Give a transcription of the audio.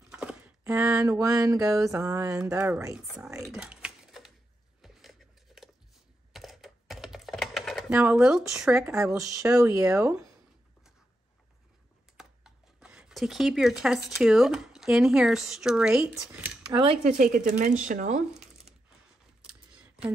And one goes on the right side. Now a little trick I will show you to keep your test tube in here straight. I like to take a dimensional and